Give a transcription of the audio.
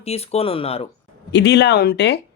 తీసుకోనున్నారు. ఇదిలా ఉంటే.